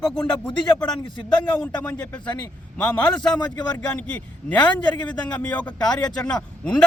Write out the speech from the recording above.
తప్పకుండా బుద్ధి చెప్పడానికి సిద్ధంగా ఉంటామని చెప్పేసి అని మా మాల సామాజిక వర్గానికి న్యాయం జరిగే విధంగా మీ యొక్క కార్యాచరణ.